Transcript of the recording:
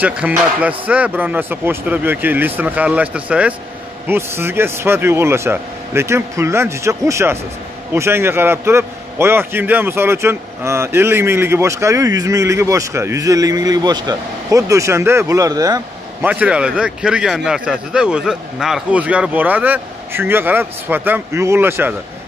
Qimmatlashsa, biron narsa qo'shtirib yoki listini qalinlashtirsangiz, bu sizga sifat uyg'unlashadi. Lekin puldan jicha qo'shasiz. O'shanga qarab turib, oyoq kiyimda ham misol uchun 50 mingligi boshqa-yu, 100 mingligi boshqa, 150 mingligi boshqa. Xuddi o'shanda bularda ham materialida kirgan narsasida o'zi narxi o'zgarib boradi. Shunga qarab sifat ham uyg'unlashadi.